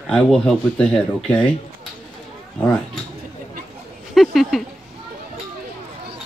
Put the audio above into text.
I will help with the head, okay? All right.